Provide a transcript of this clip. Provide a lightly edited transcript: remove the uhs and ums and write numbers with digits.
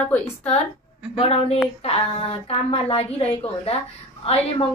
स्तर बढाउने काममा लागिरहेको हुँदा अहिले म।